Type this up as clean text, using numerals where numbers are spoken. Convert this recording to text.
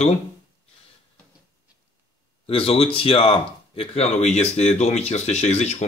Rezoluția ecranului este de 2560 cu